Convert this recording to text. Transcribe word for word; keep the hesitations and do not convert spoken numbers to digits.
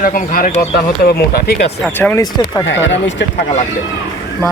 এরকম ঘাড়ে গদ্দান হতে হবে মোটা, ঠিক আছে? আচ্ছা, এমন স্টেপ থাকতে হবে। হ্যাঁ, এরকম স্টেপ থাকা লাগবে।